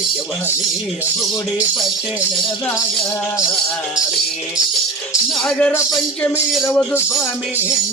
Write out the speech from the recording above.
ಬುಗುಡಿ ಪಟ್ಟೆ ನಡೆದಾಗ ನಾಗರ ಪಂಚಮಿ ಇರುವುದು ಸ್ವಾಮಿ.